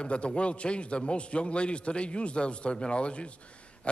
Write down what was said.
That the world changed and most young ladies today use those terminologies.